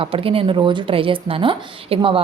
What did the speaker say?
అప్పటికే నేను రోజు ట్రై చేస్తున్నాను. ఇక మా